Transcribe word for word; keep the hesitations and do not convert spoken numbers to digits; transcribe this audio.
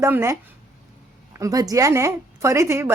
તમને ભજીયાને ફરીથી.